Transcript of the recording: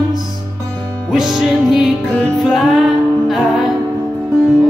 Wishing he could fly.